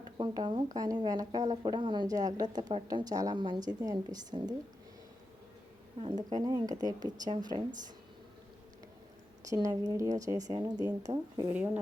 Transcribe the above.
పట్టుకుంటాము, కానీ వెనకాల కూడా మనం జాగ్రత్త పడటం చాలా మంచిది అనిపిస్తుంది. అందుకనే ఇంకా తెప్పించాం ఫ్రెండ్స్. చిన్న వీడియో చేశాను దీంతో. వీడియో.